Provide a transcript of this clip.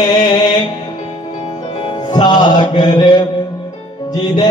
सागर जिदे।